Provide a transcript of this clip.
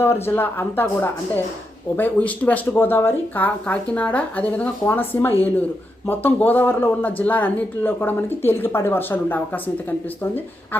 జిల్లా అంతా కూడా అంటే ఈస్ట్ వెస్ట్ గోదావరి, కాకినాడ, అదేవిధంగా కోనసీమ, ఏలూరు, మొత్తం గోదావరిలో ఉన్న జిల్లాలన్నింటిలో కూడా మనకి తేలికపాటి వర్షాలు ఉండే అవకాశం అయితే కనిపిస్తుంది.